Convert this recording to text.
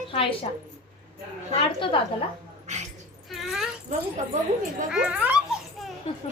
आयशा मारतो दादाला. बघू का? बघू मी, बघू.